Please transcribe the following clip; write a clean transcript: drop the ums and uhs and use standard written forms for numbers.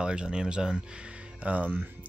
on Amazon.